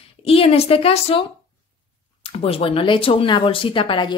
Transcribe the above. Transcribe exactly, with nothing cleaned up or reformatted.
Y en este caso, pues bueno, le he hecho una bolsita para llevar.